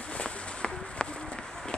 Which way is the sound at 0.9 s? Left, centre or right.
Centre.